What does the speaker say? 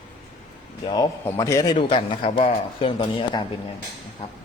เดี๋ยวผมมา test ให้ดูกันนะครับ ว่าเครื่องตัวนี้อาการเป็นไงนะครับ